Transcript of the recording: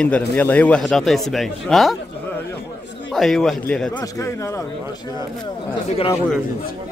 درهم. يلا هي واحد عطية 70. ها؟ هي واحد اللي غتدي.